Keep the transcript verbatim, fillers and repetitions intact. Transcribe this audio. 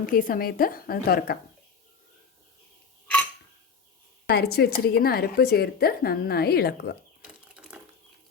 നമുക്ക് ഈ സമയത്ത് അത് തുറക്കാം. അരച്ചു വെച്ചിരിക്കുന്ന അരപ്പ് ചേർത്ത് നന്നായി ഇളക്കുക.